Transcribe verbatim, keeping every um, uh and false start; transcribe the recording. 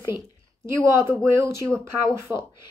You are the world, you are powerful.